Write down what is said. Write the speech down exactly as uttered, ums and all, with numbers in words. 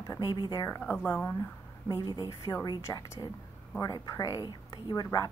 But maybe they're alone. Maybe they feel rejected. Lord, I pray that you would wrap